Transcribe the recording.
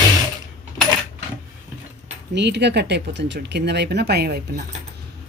నీట్గా కట్ అయిపోతుంది చూడండి, కింద వైపున పై వైపున.